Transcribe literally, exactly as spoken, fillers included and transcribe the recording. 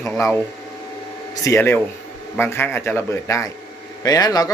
ของเรา เสียเร็ว บางครั้งอาจจะระเบิดได้ เพราะฉะนั้นเราก็